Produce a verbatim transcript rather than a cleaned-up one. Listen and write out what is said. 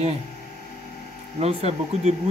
L'on fait beaucoup de bruit.